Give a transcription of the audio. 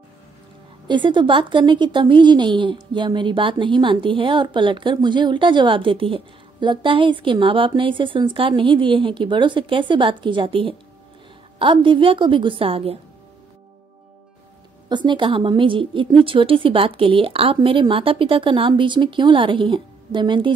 इसे तो बात करने की तमीज ही नहीं है। यह मेरी बात नहीं मानती है और पलटकर मुझे उल्टा जवाब देती है। लगता है इसके माँ बाप ने इसे संस्कार नहीं दिए हैं कि बड़ों से कैसे बात की जाती है। अब दिव्या को भी गुस्सा आ गया। उसने कहा, मम्मी जी, इतनी छोटी सी बात के लिए आप मेरे माता पिता का नाम बीच में क्यों ला रही हैं? दमयंती।